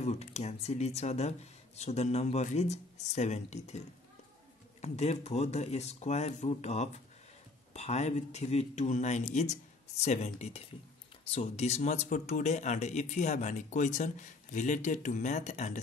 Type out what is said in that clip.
Root cancel each other, so the number is 73. Therefore, the square root of 5329 is 73. So this much for today, and if you have any question related to math and